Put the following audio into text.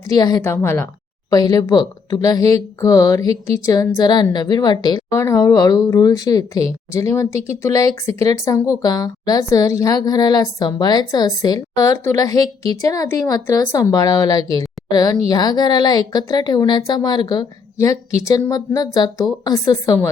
आहेत आम्हाला. पहिले बघ, तुला हे घर, हे किचन जरा नवीन वाटेल, पण हळूहळू रुळशील इथे. अंजली म्हणते की तुला एक सिक्रेट सांगू का? तुला जर ह्या घराला सांभाळायचं असेल तर तुला हे किचन आधी मात्र सांभाळावं लागेल, कारण ह्या घराला एकत्र ठेवण्याचा मार्ग ह्या किचनमधनच जातो असं समज.